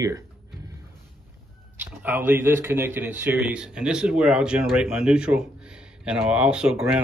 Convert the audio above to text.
Here. I'll leave this connected in series, and this is where I'll generate my neutral, and I'll also ground.